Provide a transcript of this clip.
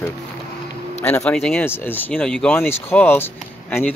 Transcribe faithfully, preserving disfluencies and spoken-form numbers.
And the funny thing is, is you know, you go on these calls and you.